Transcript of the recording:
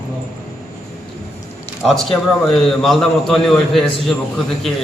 আজকে আমরা মালদা মোতোয়ালি ওয়েলফেয়ার অ্যাসোসিয়েশনের পক্ষ থেকে।